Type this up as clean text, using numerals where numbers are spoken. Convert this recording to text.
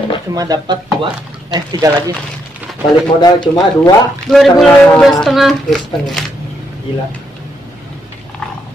Cuma dapat 2, 3 lagi. Balik modal cuma 2 2000 2,5. 2,5. Gila.